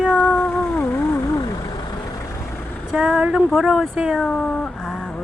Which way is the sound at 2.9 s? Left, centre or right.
Centre.